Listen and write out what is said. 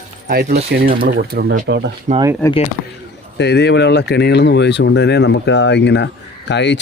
ആയിട്ടുള്ള കെണി നമ്മൾ കൊടുത്തിട്ടുണ്ട് കേട്ടോ. ഓക്കെ, ഇതേപോലെയുള്ള കെണികളൊന്നും ഉപയോഗിച്ചുകൊണ്ട് തന്നെ നമുക്ക് ആ ഇങ്ങനെ കായ്.